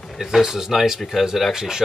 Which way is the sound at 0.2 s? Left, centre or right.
Centre.